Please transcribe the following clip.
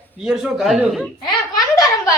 પિયર શું ગાલ્યો છે? હે, કોનું રમવા?